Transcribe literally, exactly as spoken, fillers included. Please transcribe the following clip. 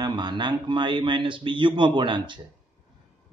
માનાંકમાં એ minus બી યુગ્મ પૂર્ણાંક છે.